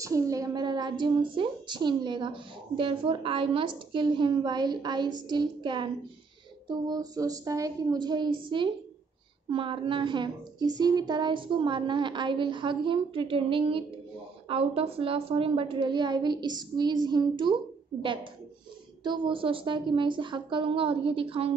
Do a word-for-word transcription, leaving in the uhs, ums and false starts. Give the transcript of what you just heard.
छीन लेगा, मेरा राज्य मुझसे छीन लेगा। Therefore I must kill him while I still can. तो वो सोचता है कि मुझे इसे मारना है, किसी भी तरह इसको मारना है। I will hug him pretending it out of love for him, but really I will squeeze him to death. तो वो सोचता है कि मैं इसे हग करूँगा और ये दिखाऊंगा।